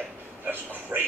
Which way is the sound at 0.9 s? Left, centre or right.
Right.